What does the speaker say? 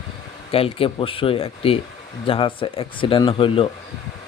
কালকে পরশু একটি জাহাজ অ্যাক্সিডেন্ট হইল।